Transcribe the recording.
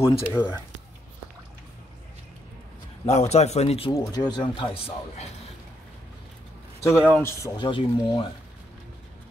分者好啊。来，我再分一株，我觉得这样太少了。这个要用手下去摸了。